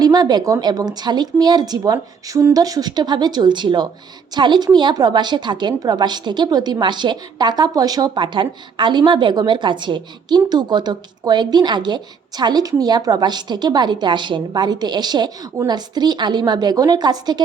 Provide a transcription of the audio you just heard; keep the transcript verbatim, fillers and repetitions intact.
আলিমা বেগম এবং ছালিক মিয়ার জীবন সুন্দর সুষ্ঠুভাবে চলছিল। ছালিক মিয়া প্রবাসে থাকেন, প্রবাস থেকে প্রতি মাসে টাকা পয়সাও পাঠান আলিমা বেগমের কাছে। কিন্তু গত কয়েকদিন আগে ছালিক মিয়া প্রবাস থেকে বাড়িতে আসেন। বাড়িতে এসে ওনার স্ত্রী আলিমা বেগমের কাছ থেকে।